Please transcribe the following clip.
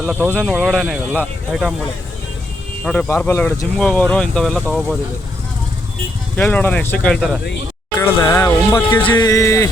ಎಲ್ಲ 1000 ಒಳಗಡೆನೆ ಇವೆಲ್ಲ ಐಟಮ್ಗಳು. ನೋಡ್ರಿ, ಬಾರ್ಬಲ್ಗಳು. ಜಿಮ್ಗೆ ಹೋಗೋರು ಇಂಥವೆಲ್ಲ ತೊಗೋಬೋದು ಇಲ್ಲಿ. ಕೇಳಿ ನೋಡೋಣ ಎಷ್ಟು ಕೇಳ್ತಾರೆ. ಕೇಳಿದೆ, 9 ಕೆಜಿ.